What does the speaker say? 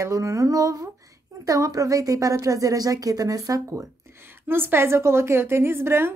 No Ano Novo, então aproveitei para trazer a jaqueta nessa cor. Nos pés eu coloquei o tênis branco.